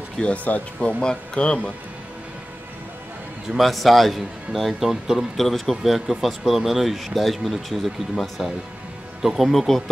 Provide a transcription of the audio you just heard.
Aqui, essa tipo é uma cama de massagem, né? Então toda vez que eu venho aqui eu faço pelo menos 10 minutinhos aqui de massagem. Então como meu corpo